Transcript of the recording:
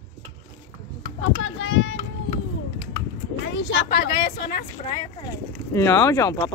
Papagaio é no... Papagaio é só nas praias, caralho. Não, João,